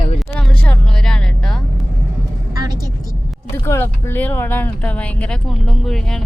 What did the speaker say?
ഇപ്പൊ നമ്മൾ ഷൊർണൂരാണ് കേട്ടോ. അവിടേക്ക് എത്തി. ഇത് കുളപ്പുള്ളി റോഡാണ് കേട്ടോ. ഭയങ്കര കുണ്ടും കുഴിയാണ്.